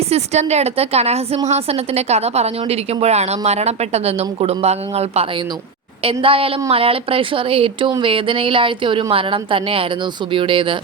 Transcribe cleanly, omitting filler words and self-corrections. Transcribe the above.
സിസ്റ്ററിന്റെ അടുത്ത് കനകസിംഹാസനത്തിന്റെ കഥ പറഞ്ഞുകൊണ്ടിരിക്കുമ്പോഴാണ് മരണപ്പെട്ടതെന്നും കുടുംബാംഗങ്ങൾ പറയുന്നു. എന്തായാലും മലയാളി പ്രേക്ഷകരെ ഏറ്റവും വേദനയിലാഴ്ത്തിയ ഒരു മരണം തന്നെയായിരുന്നു സുബിയുടേത്.